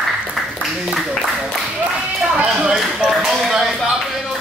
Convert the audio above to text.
Come on, Zay. Come on, Zay.